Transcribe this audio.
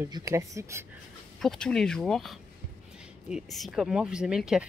Du classique pour tous les jours. Et si comme moi vous aimez le café.